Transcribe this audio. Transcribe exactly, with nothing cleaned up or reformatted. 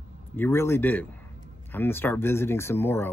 You really do. I'm gonna start visiting some more of